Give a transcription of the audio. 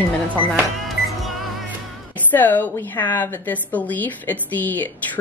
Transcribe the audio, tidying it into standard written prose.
Minutes on that. So we have this Belif. It's the